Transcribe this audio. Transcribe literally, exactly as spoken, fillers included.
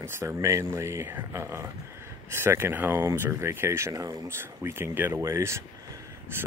They're mainly uh, second homes or vacation homes, weekend getaways. So.